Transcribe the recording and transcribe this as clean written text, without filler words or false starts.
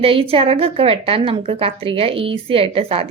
ഈ ചിറകൊക്കെ വെട്ടാൻ നമുക്ക് കത്രിക ഈസി ആയിട്ട് സാധിക്കും.